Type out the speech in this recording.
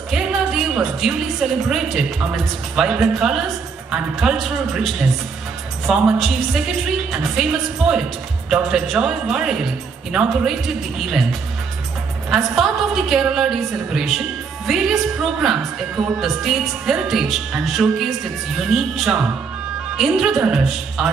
Kerala Day was duly celebrated amidst vibrant colors and cultural richness. Former Chief Secretary and famous poet Dr. Joy Varayil inaugurated the event. As part of the Kerala Day celebration, various programs echoed the state's heritage and showcased its unique charm. Indradhanush, our